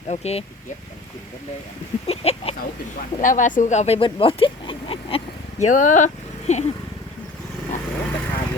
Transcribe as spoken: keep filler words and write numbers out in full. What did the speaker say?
โอเค เก็บอันขึ้นเบิดเลยอันเอาเสาขึ้นก่อน แล้วว่าสูก็เอาไปเบิดบด เยอะ โอ้ราคาเรือ